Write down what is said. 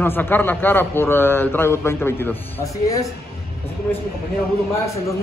A sacar la cara por el Tryout 2022. Así es, así como dice mi compañero Voodoo Max, el